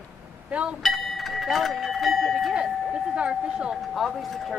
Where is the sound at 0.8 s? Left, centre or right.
Centre.